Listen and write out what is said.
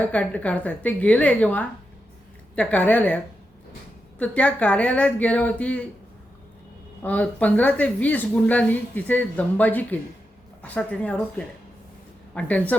काढतायत. ते गेले जेव्हा त्या कार्यालयात, तर त्या कार्यालयात गेल्यावरती 15 ते 20 गुंडांनी तिथे दमबाजी केली असा त्यांनी आरोप केला. आणि त्यांचं